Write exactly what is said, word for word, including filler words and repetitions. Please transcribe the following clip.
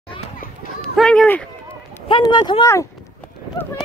Come on, come here. Come on, come on.